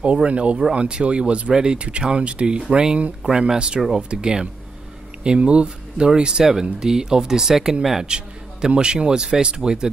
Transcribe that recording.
Over and over until it was ready to challenge the reigning grandmaster of the game. In move 37 of the second match, the machine was faced with the